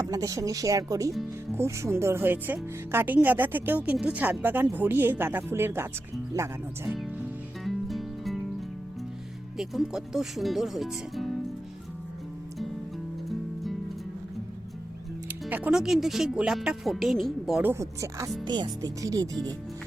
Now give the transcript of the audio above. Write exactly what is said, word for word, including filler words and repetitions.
আপনাদের সঙ্গে শেয়ার করি। খুব সুন্দর হয়েছে। কাটিং গাঁদা থেকেও কিন্তু ছাদ বাগান ভরিয়ে গাঁদা ফুলের গাছ লাগানো যায়। দেখুন কত সুন্দর হয়েছে। এখনো কিন্তু সেই গোলাপটা ফোটেনি, বড় হচ্ছে আস্তে আস্তে ধীরে ধীরে।